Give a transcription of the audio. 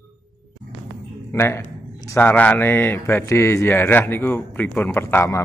Nek carane badhe ziarah niku pripun pertama,